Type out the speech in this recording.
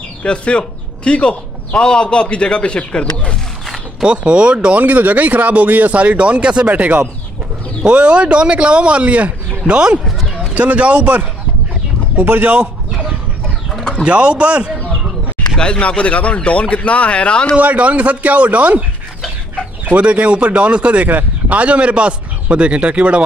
कैसे हो? ठीक हो? आओ आपको आपकी जगह पे शिफ्ट कर दूं। ओहो, डॉन की तो जगह ही ख़राब हो गई है सारी। डॉन कैसे बैठेगा अब? ओए ओए, डॉन ने कलावा मार लिया है। डॉन चलो जाओ ऊपर, ऊपर जाओ, जाओ ऊपर। गाइस मैं आपको दिखाता हूँ डॉन कितना हैरान हुआ है। डॉन के साथ क्या हुआ? डॉन वो देखें ऊपर, डॉन उसको देख रहा है। आ जाओ मेरे पास। वो देखें टर्की बड़ा।